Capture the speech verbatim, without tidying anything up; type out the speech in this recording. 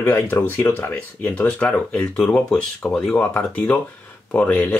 A introducir otra vez. Y entonces, claro, el turbo, pues como digo, ha partido por el